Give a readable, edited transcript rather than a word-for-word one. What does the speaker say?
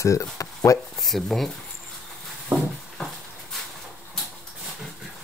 Ouais, c'est bon.